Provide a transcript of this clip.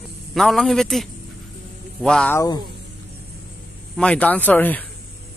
Nau lang hi ve ti. Wow. My dancer hi.